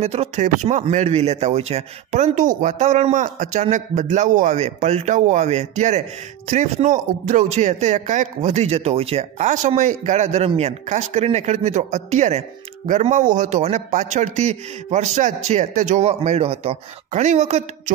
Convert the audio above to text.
મિત્રો થ્રિપ્સમાં મેળવી લેતા હોય છે. પરંતુ વાતાવરણમાં અચાનક બદલાવો આવે, પલટાવો આવે ત્યારે થ્રિપ્સનો ઉપદ્રવ છે તે એકાએક વધી જતો હોય છે. આ સમયગાળા દરમિયાન ખાસ કરીને ખેડૂત મિત્રો અત્યારે ગરમાવો હતો અને પાછળથી વરસાદ છે તે જોવા મળ્યો હતો. ઘણી વખત.